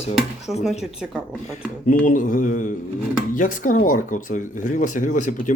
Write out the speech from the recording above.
Що значить цікаво працює? Ну, он, як скороварка, оце, грілася, грілася, потім.